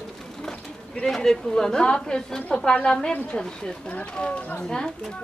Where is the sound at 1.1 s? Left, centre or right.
Centre.